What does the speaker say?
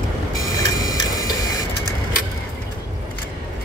(no speech)